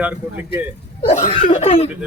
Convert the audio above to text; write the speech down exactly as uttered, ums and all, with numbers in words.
ಕೊಡಲಿಕ್ಕೆ.